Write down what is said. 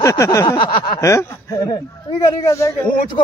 हैं? ऊंट को।